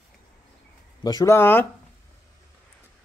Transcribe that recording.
Basiula!